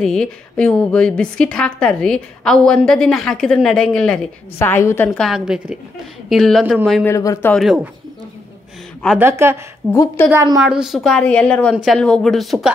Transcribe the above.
ಇವು ಬಿಸ್ಕಿಟ್ ಹಾಕ್ತಾರೆ ರೀ, ಅವು ಒಂದೇ ದಿನ ಹಾಕಿದ್ರೆ ನಡೆಯಂಗಿಲ್ಲ ರೀ, ಸಾಯೋ ತನಕ ಹಾಕ್ಬೇಕು ರೀ, ಇಲ್ಲಂದ್ರೆ ಮೈ ಮೇಲೆ ಬರ್ತಾವೆ ರೀ ಅವು. ಅದಕ್ಕೆ ಗುಪ್ತದಾನ ಮಾಡೋದು ಸುಖ ರೀ, ಎಲ್ಲರೂ ಒಂದು ಚೆಲ್ಲಿ ಹೋಗ್ಬಿಡೋದು ಸುಖ.